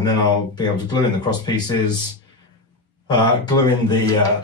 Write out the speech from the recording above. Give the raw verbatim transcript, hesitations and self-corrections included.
And then I'll be able to glue in the cross pieces, uh, glue in the uh,